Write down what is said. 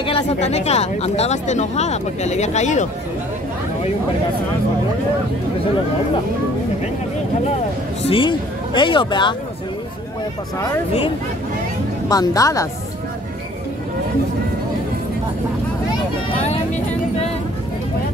Que la santaneca andaba hasta enojada porque le había caído. No hay un vergazo eso. Que se lo dobla. Que venga bien jalada. Sí, ellos, vea. Sí, sí, puede pasar. Miren, bandadas. Ay, mi gente.